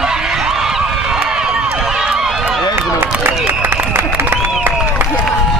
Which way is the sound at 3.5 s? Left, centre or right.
Right.